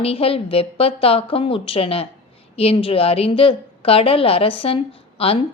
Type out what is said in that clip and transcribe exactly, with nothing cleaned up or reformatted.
அணிகள் வெப்பத்தாக்கம் உற்றன என்று அறிந்து கடல் அரசன்.